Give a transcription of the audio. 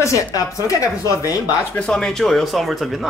Assim, você não quer que a pessoa venha e bate pessoalmente, ô, eu sou o amor da sua vida.